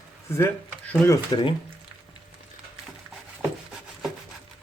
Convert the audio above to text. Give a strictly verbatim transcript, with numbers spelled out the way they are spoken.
Size şunu göstereyim.